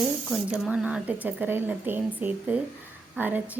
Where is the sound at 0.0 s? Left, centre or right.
Centre.